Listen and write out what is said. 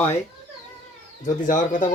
হয় যদি যাওয়ার কথা।